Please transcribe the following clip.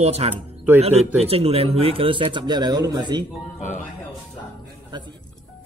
田。对对对。整榴莲花，叫你洗10粒来讲，你嘛是。啊。